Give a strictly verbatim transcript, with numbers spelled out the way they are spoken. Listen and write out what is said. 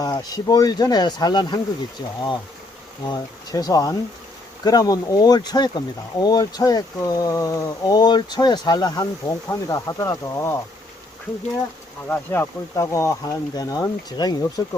십오 일 전에 산란한 거겠죠. 어, 최소한. 그러면 오월 초에 겁니다. 오월 초에 그, 오월 초에 산란한 봉팜이라 하더라도 크게 아가시아 꿀 따고 하는 데는 지장이 없을.